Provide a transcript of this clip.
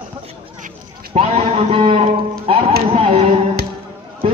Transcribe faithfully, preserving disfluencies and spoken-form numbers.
Poin untuk R T Said.